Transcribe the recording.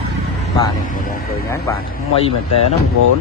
បាទនេះបងឃើញហើយបាទថ្មីមែនតើណាបងប្អូន។